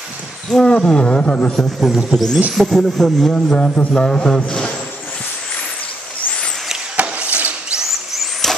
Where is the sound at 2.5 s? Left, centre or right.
Centre.